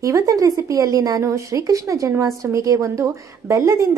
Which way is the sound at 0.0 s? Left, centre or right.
Right.